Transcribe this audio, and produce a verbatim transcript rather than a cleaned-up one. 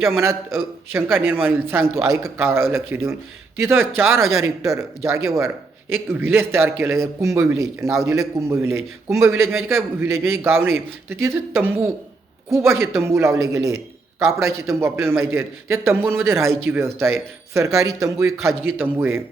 मनात शंका निर्माण होईल, सांगतो ऐक का लक्ष देऊन. तिथं चार हजार हेक्टर जागेवर एक विलेज तयार केलं आहे, कुंभ विलेज नाव दिलं आहे, कुंभ विलेज. कुंभ विलेज म्हणजे काय? विलेज म्हणजे गाव नाही, तर तिथं तंबू, खूप असे तंबू लावले गेले आहेत. कापडाचे तंबू आपल्याला माहिती आहेत. त्या तंबूंमध्ये राहायची व्यवस्था आहे. सरकारी तंबू आहे, खाजगी तंबू आहे.